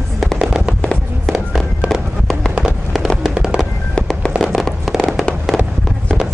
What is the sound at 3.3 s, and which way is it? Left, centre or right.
Fireworks, centre.